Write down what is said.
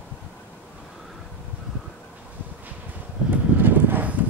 (no speech)